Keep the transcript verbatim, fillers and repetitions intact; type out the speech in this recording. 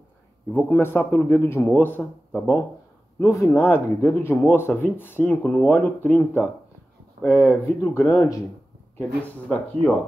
E vou começar pelo dedo de moça, tá bom? No vinagre, dedo de moça vinte e cinco, no óleo trinta. É, vidro grande, que é desses daqui, ó.